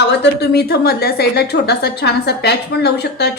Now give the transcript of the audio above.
हवं तर तुम्ही इथं मधल्या साईडला छोटासा छान असा पॅच पण लावू शकता.